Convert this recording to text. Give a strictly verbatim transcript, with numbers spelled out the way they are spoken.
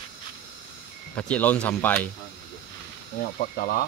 Pakcik lon sampai. Ini apa salah?